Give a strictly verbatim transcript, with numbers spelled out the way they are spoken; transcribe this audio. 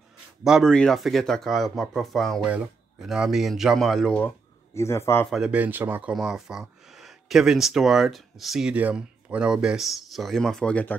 Bobby Reid, I forget a call up, my perform well. You know what I mean? Jamal Lowe, even if off of the bench, I come off. Kevin Stewart, C D M, one of our best. So he might forget a